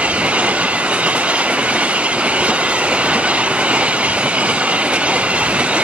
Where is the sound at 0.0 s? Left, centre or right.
Right.